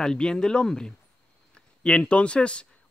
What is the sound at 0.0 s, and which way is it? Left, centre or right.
Speech, centre.